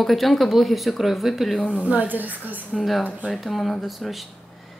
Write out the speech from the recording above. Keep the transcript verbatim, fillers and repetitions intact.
У котенка блохи всю кровь выпили, и он умер. Надя рассказывала. Да, поэтому надо срочно.